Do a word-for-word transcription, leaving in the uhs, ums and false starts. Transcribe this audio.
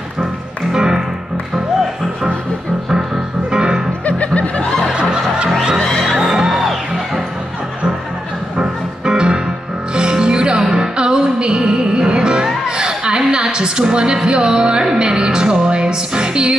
You don't own me. I'm not just one of your many toys. You